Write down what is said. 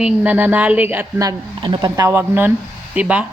Nananalig at ano pang tawag nun, 'di ba?